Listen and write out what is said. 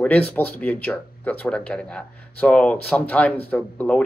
It is supposed to be a jerk. That's what I'm getting at. So sometimes the load